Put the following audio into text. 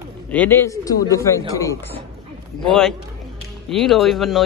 It is two different cliques. Boy, you don't even know.